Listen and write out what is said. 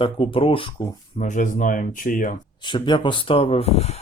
Таку прошку, ми вже знаємо чия. Щоб я поставив.